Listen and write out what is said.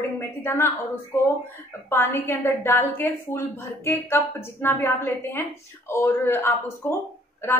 मेथी दाना और उसको पानी के अंदर डाल के फुल भर के कप जितना भी आप लेते हैं और आप उसको रात।